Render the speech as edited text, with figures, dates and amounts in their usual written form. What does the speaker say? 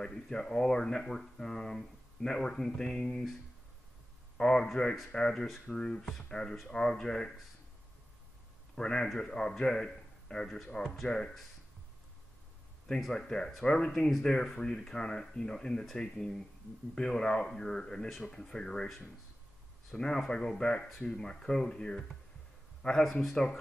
It's got all our networking things, objects, address groups, address objects, or an address object, address objects, things like that. So everything's there for you to kind of, in the taking, build out your initial configurations. So now if I go back to my code here, I have some stuff.